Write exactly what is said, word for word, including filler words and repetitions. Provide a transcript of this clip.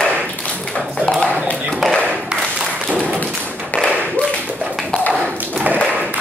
Několik.